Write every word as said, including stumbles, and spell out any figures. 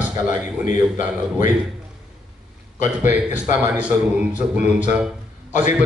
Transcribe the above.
लागि हुने योगदानहरू होइन। कतिपय यस्ता मानिसहरू हुन्छ हुनुहुन्छ अझै।